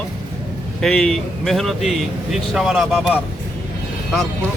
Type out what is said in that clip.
এই মেহনতি রিক্সাওয়ালা বাবার তার।